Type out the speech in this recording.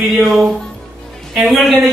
Video, and we're gonna